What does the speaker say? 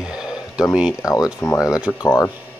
Dummy outlet for my electric car.